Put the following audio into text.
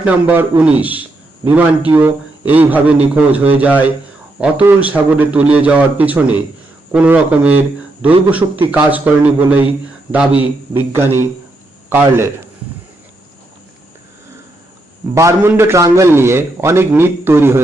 নম্বর 19 বিমানটিও এইভাবে নিখোঁজ হয়ে যায়। অতল সাগরে তলিয়ে যাওয়ার পেছনে কোনো রকমের দৈবশক্তি কাজ করেনি বলেই দাবি বিজ্ঞানী কার্লের। বারমুডা ট্রায়াঙ্গেল নিয়ে অনেক মিথ তৈরি হয়েছে।